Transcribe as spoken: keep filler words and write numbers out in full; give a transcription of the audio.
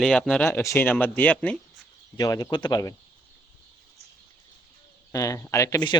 আপনারা সেই নাম্বার দিয়ে আপনি যোগাযোগ করতে পারবেন। হ্যাঁ, আরেকটা বিষয়।